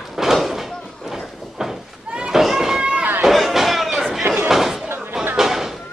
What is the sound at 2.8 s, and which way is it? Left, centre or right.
Run, right.